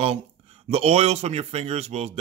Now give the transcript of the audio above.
Well, the oils from your fingers will